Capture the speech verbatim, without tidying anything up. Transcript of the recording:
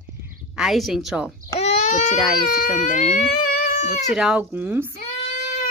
Aí, gente, ó, vou tirar esse também. Vou tirar alguns.